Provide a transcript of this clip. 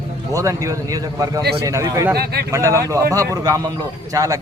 బోధన్ నియోజకవర్గంలోని నవీపేట మండలంలో అబ్బాపూర్ గ్రామంలో చాలా